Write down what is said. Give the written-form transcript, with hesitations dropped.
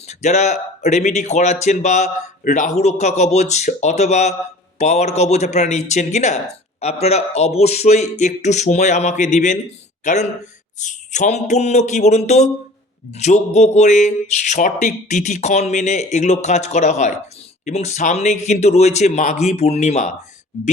যারা রেমেডি করাচ্ছেন বা রাহু রক্ষা কবচ অথবা পাওয়ার কবচ আপনারা নিচ্ছেন কি না, আপনারা অবশ্যই একটু সময় আমাকে দিবেন। কারণ সম্পূর্ণ কি বলুন তো, যোগ্য করে সঠিক তিথিক্ষণ মেনে এগুলো কাজ করা হয়। এবং সামনে কিন্তু রয়েছে মাঘী পূর্ণিমা।